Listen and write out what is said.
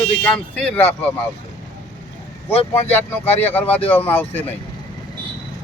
સુધી કામ સ્થિર રાખવામાં આવશે. કોઈ પણ જાતનું કાર્ય કરવા દેવામાં આવશે નહીં.